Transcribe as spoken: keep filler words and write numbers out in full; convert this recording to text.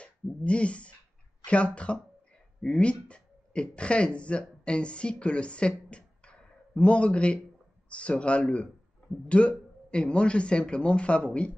dix, quatre, huit et treize, ainsi que le sept. Mon regret sera le deux et mon jeu simple, mon favori.